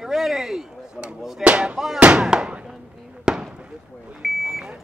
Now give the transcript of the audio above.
Ready? Stand by.